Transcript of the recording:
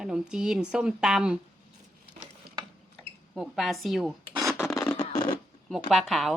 ขนมจีน ส้มตำ หมกปลาซิว หมกปลาขาว